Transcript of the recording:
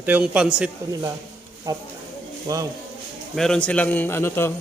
Ito yung pansit po nila. At wow, meron silang ano to,